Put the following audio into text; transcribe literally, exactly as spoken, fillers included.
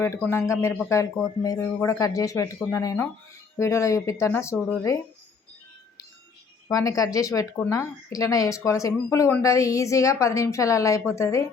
పెట్టుకున్నాక మిరపకాయలు, కొత్తిమీర ఇవి కూడా కట్ చేసి పెట్టుకున్నా నేను. వీడియోలో చూపిస్తాను చూడుర్రి. ఇవన్నీ కట్ చేసి పెట్టుకున్నా. ఇట్లనే చేసుకోవాలి, సింపుల్గా ఉంటుంది, ఈజీగా పది నిమిషాలలో అయిపోతుంది.